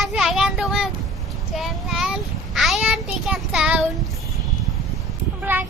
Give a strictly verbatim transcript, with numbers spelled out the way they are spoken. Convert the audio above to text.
Welcome to my channel Ayantika Sounds. Black.